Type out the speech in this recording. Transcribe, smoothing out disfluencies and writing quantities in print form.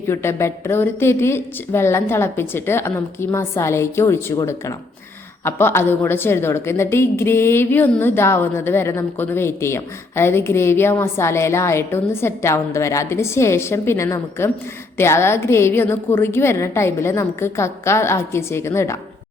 Better ഒരു തെരി വെള്ളം തിളപ്പിച്ചിട്ട് നമുക്ക് ഈ മസാലയ്ക്ക് ഒഴിച്ചു കൊടുക്കണം. അപ്പോൾ അതും കൂടെ ചെയ്ത് കൊടുക്കുക. എന്നിട്ട് ഈ ഗ്രേവി ഒന്ന് ഇതാവുന്നത് വരെ നമുക്കൊന്ന് വെയിറ്റ് ചെയ്യാം. അതായത് ഗ്രേവി ആ മസാലയിലായിട്ടൊന്ന് സെറ്റ് ആവുന്നത് വരെ. അതിന് ശേഷം പിന്നെ നമുക്ക് ആ ഗ്രേവി ഒന്ന് കുറുകി വരുന്ന ടൈമിൽ നമുക്ക് കക്ക ആക്കി വെച്ചേക്കുന്ന ഇടാം.